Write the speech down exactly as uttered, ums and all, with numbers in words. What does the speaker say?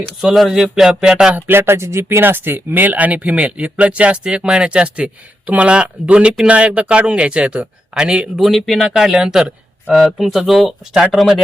Solar जे प्लॅ- प्लॅटा प्लॅटाची जी pin असते, mail आणि फिमेल, एक प्लसची असते, एक मायनसची असते. तुम्हाला दोन्ही पिना एकदा काढून घ्यायच्या आहेत आणि दोन्ही पिना काढल्यानंतर अं, तुमचा जो स्टार्टरमध्ये.